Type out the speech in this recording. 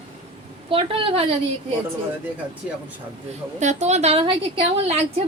পটল ভাজা দিয়ে খেয়েছে। পটল ভাজা দিয়ে খাচ্ছি, এখন শাক দিয়ে খাবো। তা তোমার দাদাভাইকে কেমন লাগছে?